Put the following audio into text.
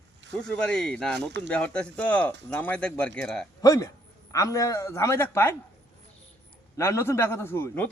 শ্বশুর বাড়ি না, নতুন বিয়া হরতাছি তো, জামাই দেখবার কেরা। হই মে, আমনে জামাই দেখ পাই না, নতুন বিয়া কথা শুন।